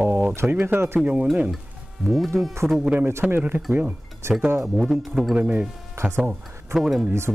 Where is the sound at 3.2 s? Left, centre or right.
Right.